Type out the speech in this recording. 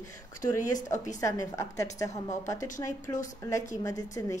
który jest opisany w apteczce homeopatycznej, plus leki medycyny.